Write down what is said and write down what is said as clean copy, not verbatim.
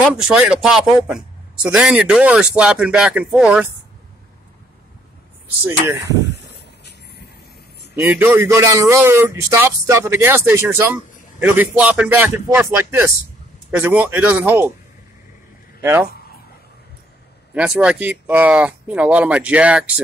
Bump just right, it'll pop open. So then your door is flapping back and forth. Let's see here. You go down the road, you stop at the gas station or something, it'll be flopping back and forth like this because it doesn't hold. You know? And that's where I keep, you know, a lot of my jacks.